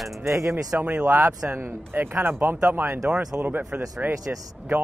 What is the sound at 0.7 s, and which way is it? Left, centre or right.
Speech, right.